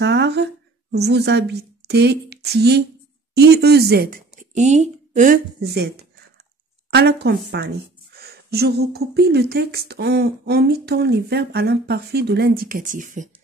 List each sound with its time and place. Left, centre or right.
0.0 s a sound: right
0.9 s a woman's voice: right
6.9 s speech: right